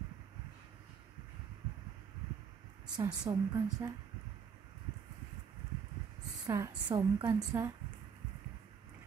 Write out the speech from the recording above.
สะสมกันซะ สะสมกันซะ